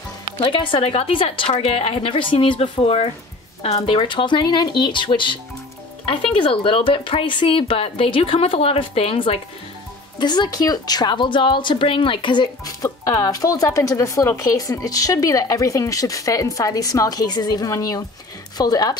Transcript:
Like I said, I got these at Target. I had never seen these before. They were $12.99 each, which I think is a little bit pricey, but they do come with a lot of things. Like, this is a cute travel doll to bring, like, because it folds up into this little case, and it should be that everything should fit inside these small cases even when you fold it up.